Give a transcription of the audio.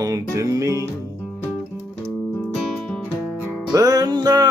To me. But now.